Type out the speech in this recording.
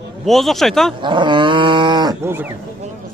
Боз окшойт, а? Боз экен.